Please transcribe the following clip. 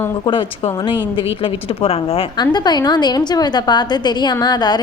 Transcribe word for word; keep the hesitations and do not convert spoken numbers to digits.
உங்க கூட வச்சுக்கோங்கன்னு இந்த வீட்டில் விட்டுட்டு போகிறாங்க. அந்த பையனும் அந்த எலுமிச்சை பழத்தை பார்த்து தெரியாமல் அதை.